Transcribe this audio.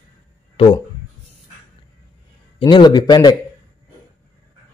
Tuh. Ini lebih pendek.